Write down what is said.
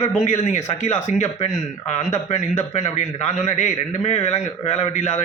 பொங்கி எழுந்தீங்க, சகிலா சிங்க பெண், அந்த பெண் இந்த பெண் அப்படின்ட்டு. நான் சொன்னேன், டேய் ரெண்டுமே வேலை வெட்டி இல்லாத.